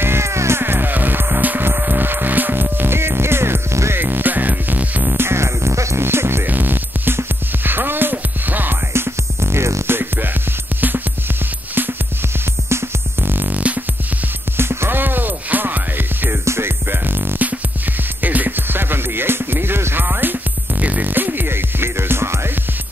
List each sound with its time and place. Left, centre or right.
0.0 s music: right
4.0 s music: right
5.1 s music: right
6.4 s music: right
8.9 s music: right
12.6 s music: right
14.6 s music: right